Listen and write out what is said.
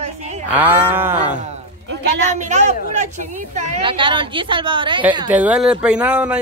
Ah. Es que la mirada pura chinita, La Karol G salvadoreña. ¿Te duele el peinado, Nayeli?